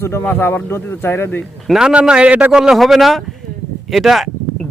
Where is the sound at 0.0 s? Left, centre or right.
Left.